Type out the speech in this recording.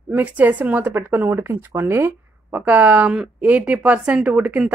Mix చేసి మూత పెట్టుకొని ఉడికించుకోండి. ఒక 80% ఉడికిన.